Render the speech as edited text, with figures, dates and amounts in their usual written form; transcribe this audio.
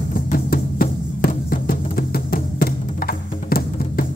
(no speech)